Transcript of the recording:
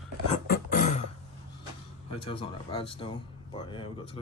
Hotel's not that bad still, but yeah, we got to the